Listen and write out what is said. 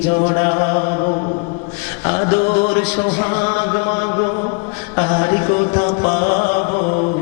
জড়াবো? আদর সোহাগ মাগো আর কোথা পাবো?